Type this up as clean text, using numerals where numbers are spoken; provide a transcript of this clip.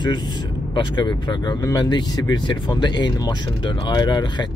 Başqa bir proqramdır. Məndə ikisi bir telefonda eyni maşın deyil, ayrı-ayrı xətt.